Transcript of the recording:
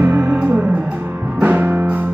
(no speech)